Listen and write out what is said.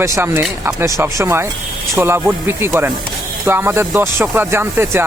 সামনে আপনি সবসময় ছোলা বুট বিক্রি করেন, তো আমাদের দর্শকরা জানতে চায়।